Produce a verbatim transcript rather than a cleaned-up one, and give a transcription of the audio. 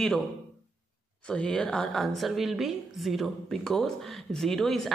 So here our answer will be zero, because zero is